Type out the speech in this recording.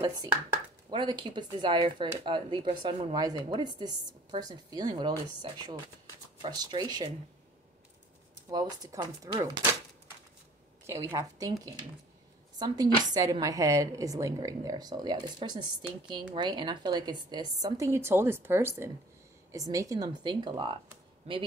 Let's see. What are the Cupid's desire for Libra, Sun, Moon, Rising? What is this person feeling with all this sexual frustration? What was to come through? Okay, we have thinking. Something you said in my head is lingering there. So yeah, this person's thinking, right? And I feel like it's this. Something you told this person is making them think a lot. Maybe.